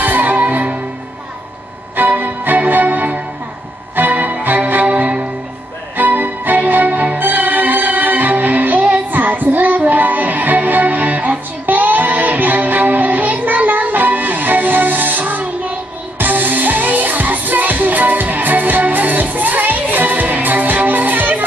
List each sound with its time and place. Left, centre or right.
0.0 s music: right
2.0 s music: right